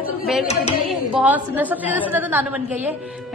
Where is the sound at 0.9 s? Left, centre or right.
Centre.